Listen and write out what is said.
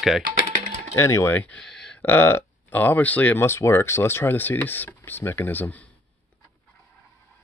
Okay. Anyway, obviously it must work, so let's try the CD mechanism.